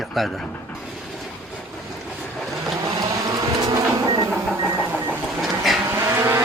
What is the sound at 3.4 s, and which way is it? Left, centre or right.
Printer, right.